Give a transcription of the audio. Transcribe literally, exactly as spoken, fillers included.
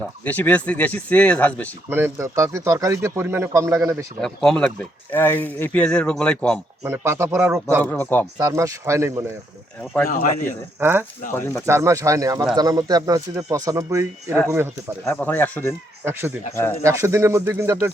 দেশি বেশি, দেশি চেয়ে ঝাঁজ বেশি। মানে তাতে তরকারিতে পরিমাণে কম লাগে না বেশি লাগে? কম লাগবে। এই এই পেঁয়াজের রোগ বালাই কম। মানে পাতা পড়া রোগ কম। রোগ কম। চার মাস হয় নাই মনে হয় এখনো। এখন কয়েকদিন বাকি আছে। হ্যাঁ, কয়েকদিন বাকি। চার মাস হয় নাই আমার না। জানার মতে আপনার হচ্ছে যে পঁচানব্বই এরকমই হতে পারে। হ্যাঁ, প্রথমে একশো দিন। একশো দিন। হ্যাঁ। একশো দিনের মধ্যে কিন্তু আপনার।